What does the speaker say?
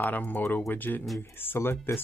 Moto widget, and you select this